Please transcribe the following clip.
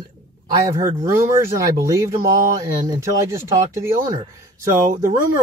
I have heard rumors and I believed them all, and until I just talked to the owner. So the rumor